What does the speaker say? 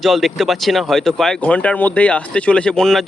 জল দেখতে পাচ্ছি না, হয়তো কয়েক ঘন্টার মধ্যেই আসতে চলেছে বন্যার।